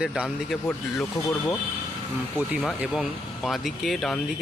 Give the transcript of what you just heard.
ডান দিকে লক্ষ্য করব প্রতিমা এবং বাঁদিকে ডান দিকে।